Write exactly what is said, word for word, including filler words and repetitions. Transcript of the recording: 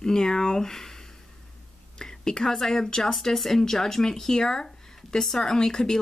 Now, because I have Justice and Judgment here, this certainly could be